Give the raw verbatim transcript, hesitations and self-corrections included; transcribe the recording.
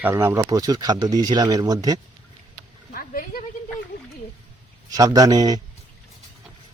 কারণ আমরা প্রচুর খাদ্য দিয়েছিলাম এর মধ্যে। সাবধানে।